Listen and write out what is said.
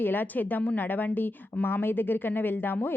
ఎలా చేద్దాము, నడవండి మామయ్య దగ్గరికన్నా వెళ్దాము.